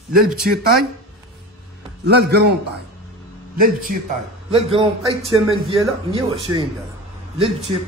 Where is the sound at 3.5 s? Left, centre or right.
Right.